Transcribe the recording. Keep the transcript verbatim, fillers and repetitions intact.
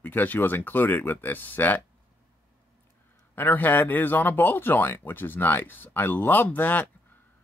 because she was included with this set. And her head is on a ball joint, which is nice. I love that.